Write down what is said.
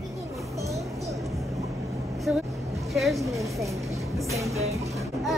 So Chair's getting the same thing. The same thing.